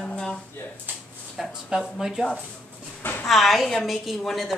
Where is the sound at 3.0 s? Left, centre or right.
Left.